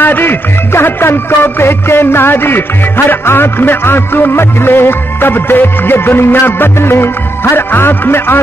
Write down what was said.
जहाँ तन को बेचे नारी, हर आंख में आंसू मचले, कब देख ये दुनिया बदले, हर आंख में।